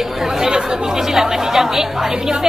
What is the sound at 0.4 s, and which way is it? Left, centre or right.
Speech, right.